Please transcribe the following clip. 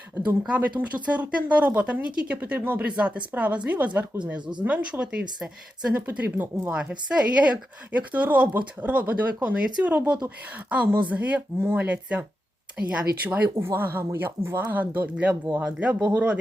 Думками, тому що це рутинна робота. Мені тільки потрібно обрізати справа, зліва, зверху, знизу, зменшувати і все. Це не потрібно уваги. Все, і я як то робот виконує цю роботу, а мозги моляться. Я відчуваю увага моя, увага для Бога, для Богородиці.